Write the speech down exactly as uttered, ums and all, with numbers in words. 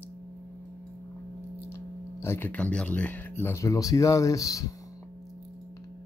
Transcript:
Hay que cambiarle las velocidades.